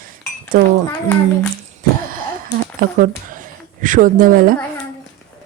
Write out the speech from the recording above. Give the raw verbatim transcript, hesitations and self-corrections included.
তো এখন সন্ধ্যাবেলা।